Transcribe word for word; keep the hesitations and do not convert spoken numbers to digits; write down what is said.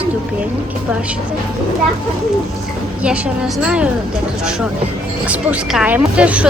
Ступеньки, бачите? Я ще не знаю, де тут що. Спускаємо. Те, що.